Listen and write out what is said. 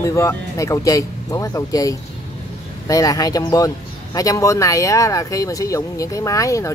20V này cầu chì, 4 cái cầu chì. Đây là 200V. 200V này á, là khi mình sử dụng những cái máy nồi.